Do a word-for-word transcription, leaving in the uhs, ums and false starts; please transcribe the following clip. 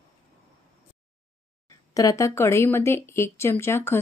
तर आता कढईमध्ये एक चमचा खस.